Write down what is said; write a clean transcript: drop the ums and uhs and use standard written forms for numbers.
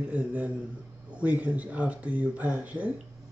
And then weakens after you pass it.